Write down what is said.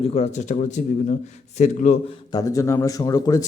করার চেষ্টা করেছি। বিভিন্ন সেটগুলো তাদের জন্য আমরা সংগ্রহ করেছি।